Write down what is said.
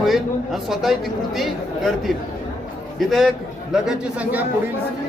होईल आणि स्वतःही ती कृती करतील. इथे एक लगतची संख्या पुढील.